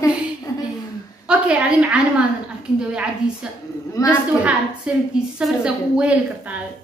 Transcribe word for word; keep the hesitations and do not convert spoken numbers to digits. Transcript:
Okay, adi macaani maadan arkin dabeecadiisa. Ma arkin. Just Waxaa aragtay sawirkiisa, sawirkiisa kugu heli kartaa.